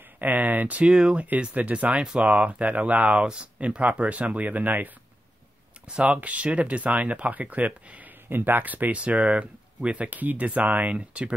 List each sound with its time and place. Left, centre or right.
0.2 s speech: right
0.8 s speech: centre
1.1 s speech: right
5.9 s speech: right
8.3 s speech: right